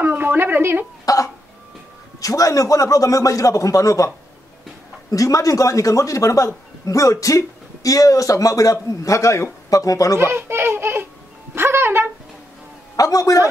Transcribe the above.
Unapita ndine? Ah, chifukwa ine kuona program ikumachitika pakhomo panopa, ndimati nikangoti panopa mbuyo ti iyeyo sakumabwera mphakayo pakhomo panopa. Mphakayo ndani? Akumabwera.